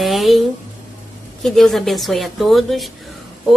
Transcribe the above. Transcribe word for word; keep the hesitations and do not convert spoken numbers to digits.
Bem? Que Deus abençoe a todos.